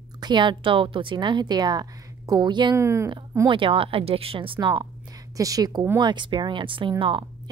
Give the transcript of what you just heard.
Qhia rau tus txiv neeb hais tias kuv yeej muaj cov addictions no, tiam sis kuv muaj experience li no.